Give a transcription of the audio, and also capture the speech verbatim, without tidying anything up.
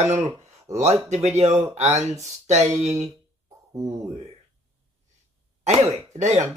Channel, like the video, and stay cool. Anyway, today I'm